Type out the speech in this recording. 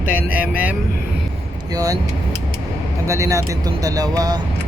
10 mm. Yon. Tanggalin natin tong dalawa.